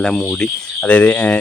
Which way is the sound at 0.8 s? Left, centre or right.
Left.